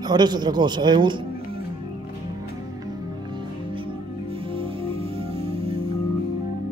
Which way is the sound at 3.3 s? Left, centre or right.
Centre.